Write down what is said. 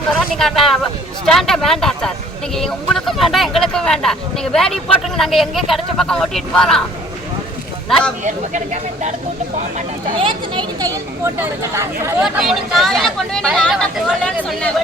நீங்கள் அந்த ஸ்டாண்டை வேண்டாம் சார். நீங்கள் உங்களுக்கும் வேண்டாம், எங்களுக்கும் வேண்டாம். நீங்கள் வேடி போட்டுங்க, நாங்கள் எங்கேயும் கிடைச்ச பக்கம் ஓட்டிட்டு போகிறோம். நான் தீர்வு கிடைக்காம இந்த இடத்த விட்டு போக மாட்டோம் சார். நேற்று நைட்டு கையெழுத்து போட்டாரு. போட்டு இன்னைக்கு காலையில கொண்டு போய் நீங்க ஆட்டோ போடலன்னு சொன்னாங்க.